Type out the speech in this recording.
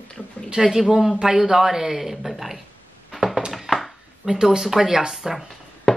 Cioè tipo un paio d'ore, bye bye. Metto questo qua di Astra.